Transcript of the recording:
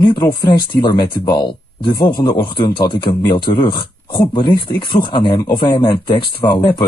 Nu prof freestyler met de bal. De volgende ochtend had ik een mail terug. Goed bericht, ik vroeg aan hem of hij mijn tekst wou rappen.